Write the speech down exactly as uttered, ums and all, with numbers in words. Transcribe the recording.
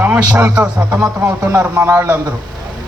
సమస్యలతో సతమతం అవుతున్నారు మన వాళ్ళందరూ.